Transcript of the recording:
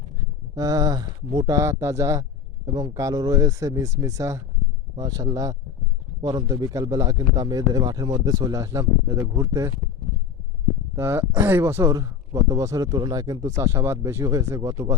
মোটা তাজা এবং কালো রয়েছে মিসমিসা মাশাল্লাহ। পরন্ত বিকালবেলা কিন্তু আমি এদের মাঠের মধ্যে চলে আসলাম এদের ঘুরতে। তা এই বছর গত বছরের তুলনায় কিন্তু চাষাবাদ বেশি হয়েছে। গত।